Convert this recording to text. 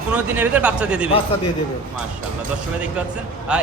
15 দিনের ভিতর বাচ্চা দিয়ে দিবে। বাচ্চা দিয়ে দেবে। মাশাআল্লাহ, দর্শক দেখতে পাচ্ছেন।